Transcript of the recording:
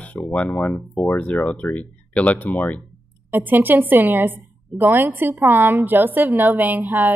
11403. Good luck to Maury. Attention seniors. Going to prom, Joseph Novang.